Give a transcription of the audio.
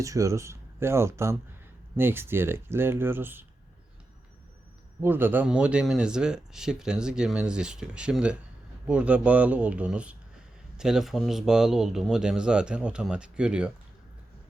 Seçiyoruz ve alttan Next diyerek ilerliyoruz. Burada da modeminizi ve şifrenizi girmenizi istiyor. Şimdi burada bağlı olduğunuz telefonunuz bağlı olduğu modemi zaten otomatik görüyor.